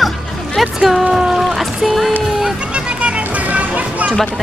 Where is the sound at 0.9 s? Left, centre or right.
Centre.